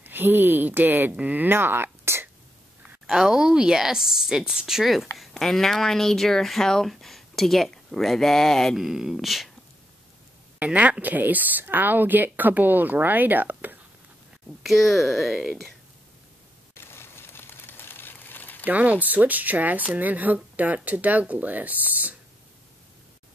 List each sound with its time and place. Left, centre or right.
0.0 s speech: right
1.5 s speech: right
3.1 s a woman's voice: centre
8.7 s a woman's voice: centre
10.6 s speech: right
14.6 s speech: centre
16.7 s a sound: left
18.6 s speech: right